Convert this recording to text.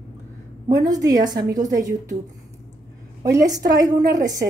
Buenos días, amigos de YouTube. Hoy les traigo una receta.